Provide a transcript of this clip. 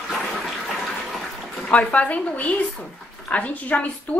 Ó, e fazendo isso, a gente já mistura.